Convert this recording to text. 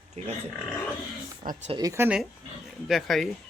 ঠিক আছে। আচ্ছা, এখানে দেখাই।